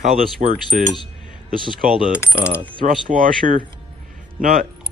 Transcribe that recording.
How this works is, this is called a thrust washer nut.